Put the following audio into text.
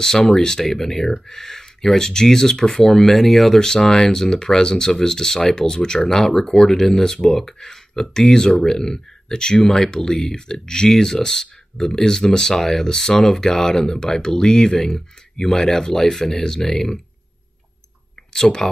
Summary statement here. He writes, Jesus performed many other signs in the presence of his disciples, which are not recorded in this book, but these are written that you might believe that Jesus is the Messiah, the Son of God, and that by believing you might have life in his name. So powerful.